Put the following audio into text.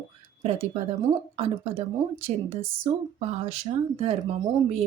ప్రతిపదము, అనుపదము, ఛందస్సు, భాష, ధర్మము.